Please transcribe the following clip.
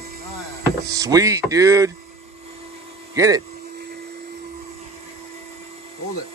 Sweet, dude. Get it. Hold it.